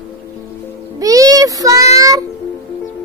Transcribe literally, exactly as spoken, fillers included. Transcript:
B for.